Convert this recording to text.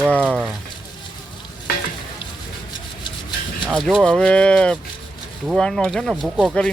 વાહ. આ જો હવે ધુવાનો છે ને ભૂકો કરી.